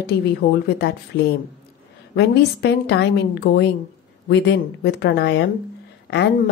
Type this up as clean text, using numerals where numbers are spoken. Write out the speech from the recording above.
We hold with that flame. When we spend time in going within with pranayam and